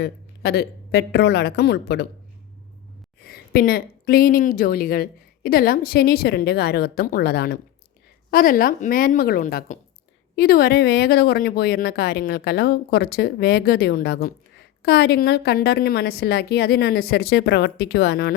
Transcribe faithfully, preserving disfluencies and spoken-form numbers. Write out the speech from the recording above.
അത് പെട്രോൾ അടക്കം ഉൾപ്പെടും. പിന്നെ ക്ലീനിങ് ജോലികൾ, ഇതെല്ലാം ശനീശ്വരന്റെ കാരകത്വം ഉള്ളതാണ്. അതെല്ലാം മേന്മകളുണ്ടാക്കും. ഇതുവരെ വേഗത കുറഞ്ഞു പോയിരുന്ന കാര്യങ്ങൾക്കെല്ലാം കുറച്ച് വേഗതയുണ്ടാകും. കാര്യങ്ങൾ കണ്ടറിഞ്ഞ് മനസ്സിലാക്കി അതിനനുസരിച്ച് പ്രവർത്തിക്കുവാനാണ്.